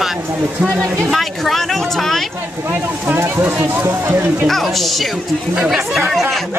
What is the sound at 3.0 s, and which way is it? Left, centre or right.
Speech, right.